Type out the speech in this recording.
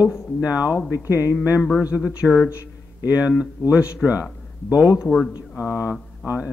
Now became members of the church in Lystra. Both were